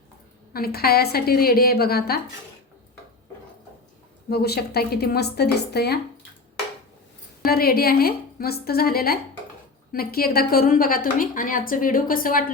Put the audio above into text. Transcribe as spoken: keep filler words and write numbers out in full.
आणि खायासाठी रेडी आहे बघा आता. बघू शकता किती मस्त दिसतं या. रेडी आहे, मस्त झालेला आहे. नक्की एकदा करून बघा तुम्ही. आणि आजचं व्हिडिओ कसं वाटलं?